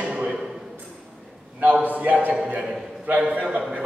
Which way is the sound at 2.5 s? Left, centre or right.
Right.